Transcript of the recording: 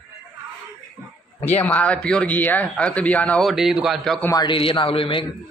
ये हमारा प्योर घी है। अगर कभी आना हो डेयरी दुकान पे, कुमार डेयरी है नांगलोई में।